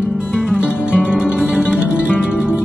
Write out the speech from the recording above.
(no speech)